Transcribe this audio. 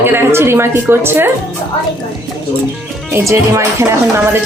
দেখাচ্ছি রিমা কি করছে। এই যে রিমা এখানে এখন আমাদের।